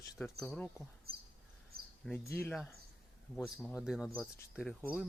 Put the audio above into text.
4 року. Неділя, 8 година 24 хвилини.